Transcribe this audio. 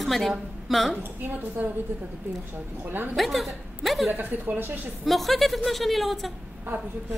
נחמדים. מה? אם את רוצה להוריד את הדפים עכשיו, את יכולה? בטח, בטח. כי לקחת את כל ה-16. מוחקת את מה שאני לא רוצה. פשוט.